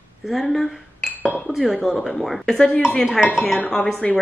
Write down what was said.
Is that enough? We'll do like a little bit more. It said to use the entire can. Obviously, we're